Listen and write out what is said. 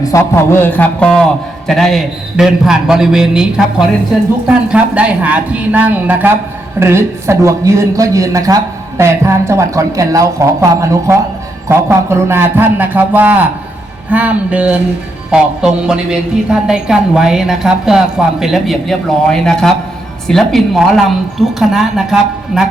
ซอฟต์พาวเวอร์ครับก็จะได้เดินผ่านบริเวณนี้ครับ ขอเรียนเชิญทุกท่านครับ ได้หาที่นั่งนะครับ หรือสะดวกยืนก็ยืนนะครับ แต่ทางจังหวัดขอนแก่นเราขอความอนุเคราะห์ ขอความกรุณาท่านนะครับว่า ห้ามเดินออกตรงบริเวณที่ท่านได้กั้นไว้นะครับ เพื่อความเป็นระเบียบเรียบร้อยนะครับ ศิลปินหมอลำทุกคณะนะครับนัก